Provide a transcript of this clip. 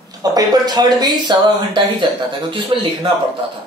और paper third भी 1.25 घंटा ही चलता था क्योंकि उसमें लिखना पड़ता था।